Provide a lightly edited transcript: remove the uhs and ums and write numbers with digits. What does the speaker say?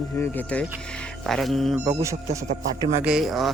View घेत आहे, कारण बघू शकतास आता पाठीमागे.